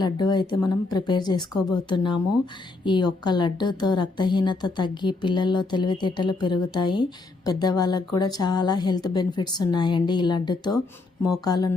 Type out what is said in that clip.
లడ్డు అయితే మనం ప్రిపేర్ చేసుకోబోతున్నాము. ఈ ఒక్క లడ్డుతో రక్తహీనత తగ్గి పిల్లల్లో తెలివితేటలు పెరుగుతాయి. పెద్దవాళ్ళకు కూడా చాలా హెల్త్ బెనిఫిట్స్ ఉన్నాయండి ఈ లడ్డుతో. మోకాళ్ళు.